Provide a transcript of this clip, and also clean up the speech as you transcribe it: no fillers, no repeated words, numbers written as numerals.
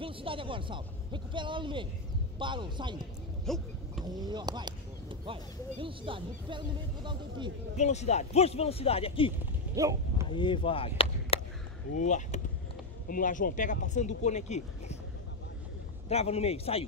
Velocidade agora, Saulo. Recupera lá no meio. Parou, saiu. Aí, ó, vai. Vai. Velocidade, recupera no meio pra dar um tempinho. Velocidade, força e velocidade, aqui. Eu. Aí, vai. Boa. Vamos lá, João. Pega passando o cone aqui. Trava no meio, saiu.